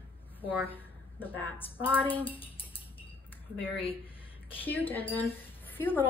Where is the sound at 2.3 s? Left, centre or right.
Left.